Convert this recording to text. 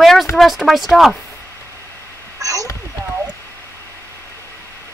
Where's the rest of my stuff? I don't know.